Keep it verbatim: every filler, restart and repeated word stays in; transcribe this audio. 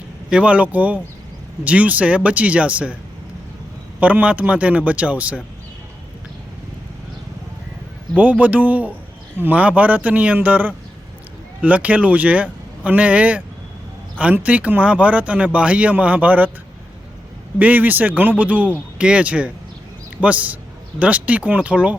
એવા લોકો જીવશે, બચી જશે, પરમાત્મા તેને બચાવશે. બહુ બધું મહાભારતની અંદર લખેલું છે અને એ આંતરિક મહાભારત અને બાહ્ય મહાભારત બે વિશે ઘણું બધું કહે છે. બસ દ્રષ્ટિકોણ થોડો.